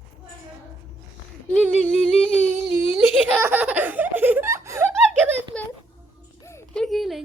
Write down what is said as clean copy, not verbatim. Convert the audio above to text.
Li li li li li li li. Arkadaşlar. Çok eğlenceli.